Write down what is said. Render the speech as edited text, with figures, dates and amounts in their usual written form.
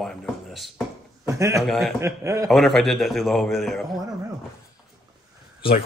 Why I'm doing this. I wonder if I did that through the whole video. Oh, I don't know. It's like.